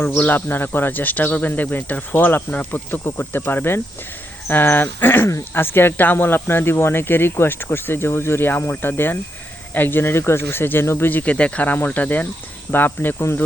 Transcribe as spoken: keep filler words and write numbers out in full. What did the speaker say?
আমলগুলো আপনারা করার চেষ্টা করবেন, দেখবেন এটার ফল আপনারা প্রত্যক্ষ করতে পারবেন। আজকে একটা আমল আপনারা দিব, অনেকে রিকোয়েস্ট করছে যে হুজুর এই আমলটা দেন। একজনে রিকোয়েস্ট করছে যে নবীজিকে দেখার আমলটা দেন, বা আপনি কোন।